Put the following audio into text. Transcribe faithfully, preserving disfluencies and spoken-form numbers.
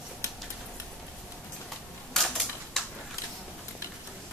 (no speech)